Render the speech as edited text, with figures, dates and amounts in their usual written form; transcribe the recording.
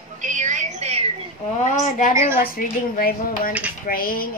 Okay, right there. Oh, the other was reading Bible, one is praying.